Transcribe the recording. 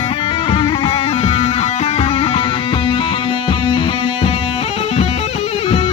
(no speech)